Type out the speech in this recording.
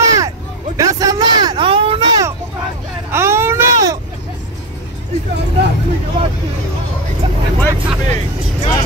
That's a lot. I don't know. I don't know. He said, I'm not tweaking my shit. Way too big.